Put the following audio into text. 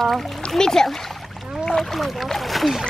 Me too.